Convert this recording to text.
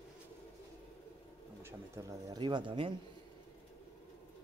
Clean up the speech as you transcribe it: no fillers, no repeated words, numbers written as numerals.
Vamos a meterla de arriba también.